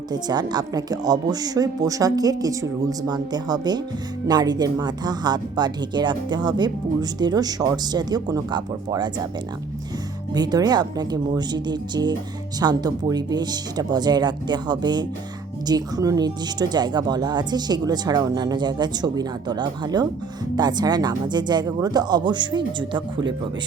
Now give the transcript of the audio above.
চান, আপনাকে অবশ্যই পোশাকের কিছু রুলস মানতে হবে। নারীদের মাথা, হাত, পা ঢেকে রাখতে হবে। পুরুষদেরও শর্টস জাতীয় কোনো কাপড় পরা যাবে না। ভেতরে আপনাকে মসজিদের যে শান্ত পরিবেশ সেটা বজায় রাখতে হবে। যে কোনো নির্দিষ্ট জায়গা বলা আছে সেগুলো ছাড়া অন্যান্য জায়গায় ছবি না তোলা ভালো। তাছাড়া নামাজের জায়গাগুলোতে অবশ্যই জুতা খুলে প্রবেশ।